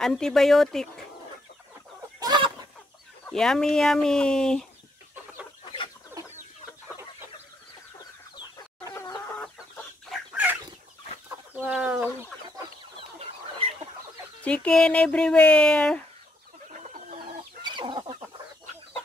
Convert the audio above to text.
Antibiotic. Yummy, yummy. Wow. Chicken everywhere.